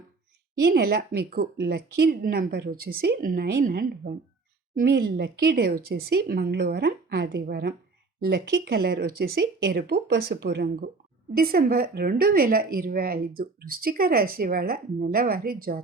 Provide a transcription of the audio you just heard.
ఈ నెల మీకు లక్కీ నంబర్ వచ్చేసి 9 and 1. Me lucky day వచ్చేసి మంగళవారం, ఆదివారం. లక్కీ కలర్ వచ్చేసి ఎరుపు, పసుపు రంగు. డిసెంబర్ 2025 వృశ్చిక రాశి వాళ్ళ నెలవారీ.